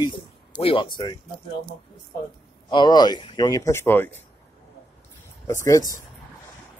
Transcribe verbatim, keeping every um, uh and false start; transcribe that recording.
What are you up to? Nothing on my push bike. All right, you're on your push bike. That's good.